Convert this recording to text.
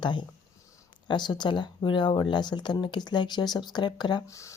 आहे. असो, चला, व्हिडिओ आवडला असेल तर नक्कीच like, share, subscribe करा.